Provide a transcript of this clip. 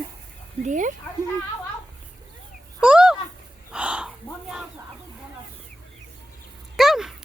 There? Oh! Come.